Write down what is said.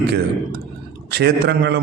ക്ഷേത്രങ്ങളും.